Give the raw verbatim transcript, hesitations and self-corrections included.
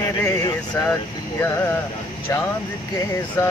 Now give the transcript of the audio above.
रे साकिया चांद के।